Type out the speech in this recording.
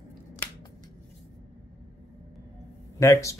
Next.